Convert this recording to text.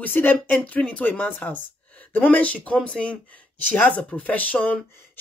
We see them entering into a man's house. The moment she comes in, she has a profession.